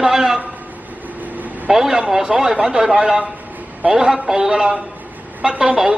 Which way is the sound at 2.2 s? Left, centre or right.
Right.